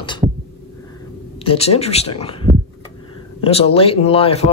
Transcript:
It's interesting. There's a late in life.